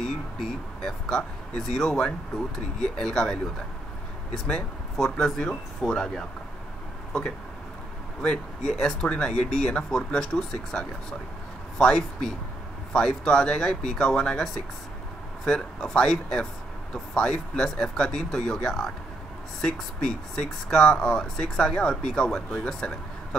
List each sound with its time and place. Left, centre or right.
0.0 s speech: centre
8.2 s speech: centre